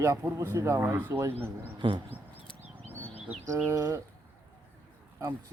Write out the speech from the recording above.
व्यापूरपशी गाव आहे शिवाजीनगर. तर आमची.